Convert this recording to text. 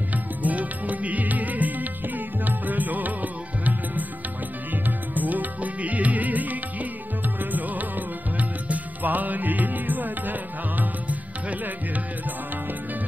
गोपुनी कीन प्रलोभन, मयि गोपुनी कीन प्रलोभन, वाली वदना खलगदान.